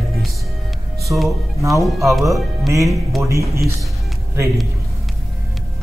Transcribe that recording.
This. So now our main body is ready.